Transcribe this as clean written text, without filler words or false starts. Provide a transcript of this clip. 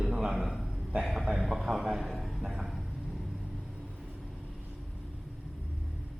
ของเราเนี่ยแตะเข้าไปมันก็เข้าได้เลยนะครับ